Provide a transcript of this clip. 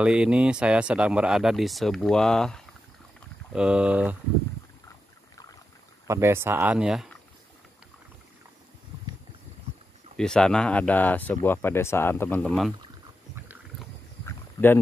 Kali ini saya sedang berada di sebuah pedesaan ya. Di sana ada sebuah pedesaan teman-teman. Dan